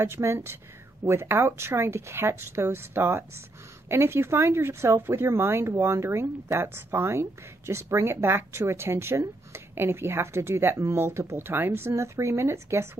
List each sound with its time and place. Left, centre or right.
0.0 s speech: right